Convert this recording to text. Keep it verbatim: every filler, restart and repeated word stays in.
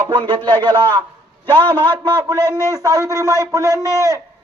कापून घेतल्या गेला. ज्या महात्मा फुलेंनी, सावित्रीबाई फुलेंनी.